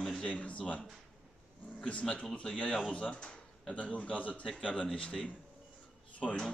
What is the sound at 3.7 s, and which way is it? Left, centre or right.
Speech, left.